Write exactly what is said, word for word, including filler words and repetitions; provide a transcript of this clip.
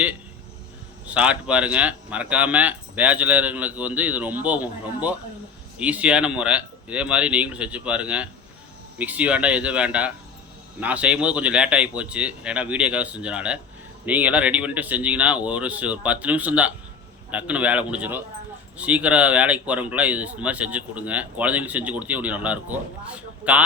சாப்பிட்டு பாருங்கள் மறக்காமல். பேச்சுலருங்களுக்கு வந்து இது ரொம்ப ரொம்ப ஈஸியான முறை. இதே மாதிரி நீங்களும் செஞ்சு பாருங்கள். மிக்ஸி வேண்டாம், எதுவும் வேண்டாம். நான் செய்யும்போது கொஞ்சம் லேட் ஆகி போச்சு, ஏன்னா வீடியோக்காக செஞ்சனால. நீங்கள் எல்லாம் ரெடி பண்ணிட்டு செஞ்சிங்கன்னா ஒரு ஒரு பத்து நிமிஷம் தான், டக்குன்னு வேலை முடிஞ்சிடும். சீக்கிரம் வேலைக்கு போகிறவங்களாம் இது இந்த மாதிரி செஞ்சு கொடுங்க. குழந்தைங்களுக்கு செஞ்சு கொடுத்தீங்க அப்படி நல்லாயிருக்கும். கா.